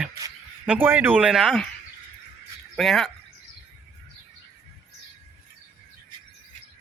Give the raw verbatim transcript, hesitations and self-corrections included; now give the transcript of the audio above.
น้องกล้วยให้ดูเลยนะ เป็นไงฮะ